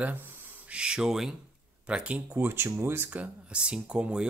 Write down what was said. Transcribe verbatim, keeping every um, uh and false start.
Show, hein? Para quem curte música, assim como eu.